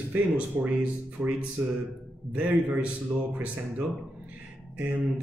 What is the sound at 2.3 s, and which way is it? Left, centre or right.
Speech, right.